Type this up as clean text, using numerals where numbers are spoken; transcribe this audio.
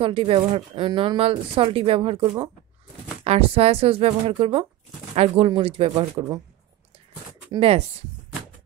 সল্টই ব্যবহার করব, আর soya sauce ব্যবহার করব, আর গোলমরিচ ব্যবহার করব, ব্যাস।